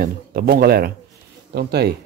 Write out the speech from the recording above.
Tá bom, galera? Então tá aí.